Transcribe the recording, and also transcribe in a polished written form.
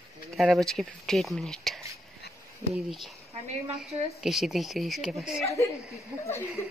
11 बज के 58 मिनट। ये देखिए कैसी दिख रही है इसके पास।